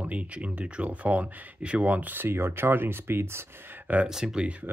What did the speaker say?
On each individual phone. If you want to see your charging speeds, simply